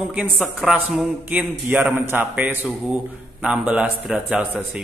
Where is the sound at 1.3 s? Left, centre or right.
Centre.